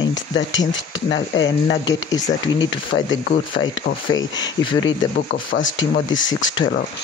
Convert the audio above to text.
13th nugget is that we need to fight the good fight of faith. If you read the book of 1 Timothy 6:12.